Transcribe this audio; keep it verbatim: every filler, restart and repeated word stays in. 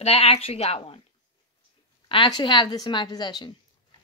But I actually got one. I actually have this in my possession.